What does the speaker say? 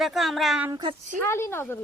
দেখো আমরা আম খাচ্ছি। খালি নজর।